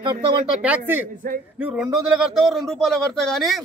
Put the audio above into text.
కడతావంట taxi. నువ్వు 200 కడతావు, 2 రూపాయలు కడతావు, కానీ.